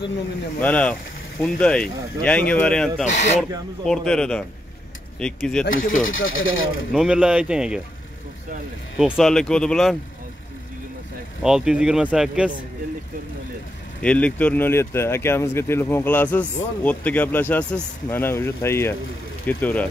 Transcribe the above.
Mana Hyundai yangi variantdan Porteridan 274. Nomerlar ayting aka. 90lik kodi bilan 628 5407. Akamizga telefon qilasiz, o'tni gaplashasiz, mana уже tayyor. Ketaverasiz.